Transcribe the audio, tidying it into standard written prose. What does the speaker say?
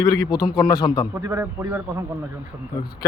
পরিবারের কি প্রথম কন্যা সন্তান? পরিবারের প্রথম কন্যা সন্তান।